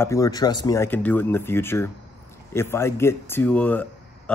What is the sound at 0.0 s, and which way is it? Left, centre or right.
Speech, centre.